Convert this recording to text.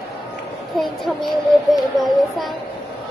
Can you tell me a little bit about yourself?